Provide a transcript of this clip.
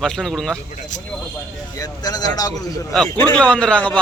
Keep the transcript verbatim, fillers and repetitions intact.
ஃபர்ஸ்ட்லேருந்து கொடுங்க. எத்தனை தடவை கொடுக்க? குறுக்கில் வந்துடுறாங்கப்பா.